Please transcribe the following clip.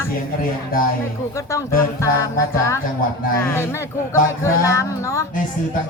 เสียงเรียงใด แม่ครูก็ต้อง เดินทางมาจากจังหวัดไหน แต่แม่ครูก็ไม่เคยรำเนาะ ในสื่อต่าง